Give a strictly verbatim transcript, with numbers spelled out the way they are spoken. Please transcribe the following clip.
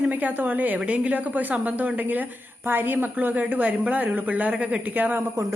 സിനിമയ്ക്കകത്ത പോലെ എവിടെയെങ്കിലുമൊക്കെ പോയി സംബന്ധം ഉണ്ടെങ്കിൽ ഭാര്യയും മക്കളും ഒക്കെ ആയിട്ട് വരുമ്പോഴാ അറിയുള്ളൂ. പിള്ളേരൊക്കെ കെട്ടിക്കാറാകുമ്പോൾ കൊണ്ട്.